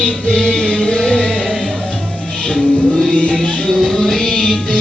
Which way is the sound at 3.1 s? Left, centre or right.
Left.